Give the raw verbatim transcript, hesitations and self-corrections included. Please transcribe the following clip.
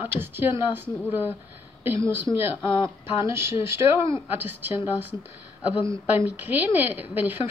Attestieren lassen oder ich muss mir äh, panische Störungen attestieren lassen. Aber bei Migräne, wenn ich fünf